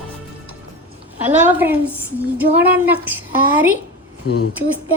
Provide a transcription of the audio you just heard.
Hello friends, ఇది చూడండి ఒకసారి చూస్తే.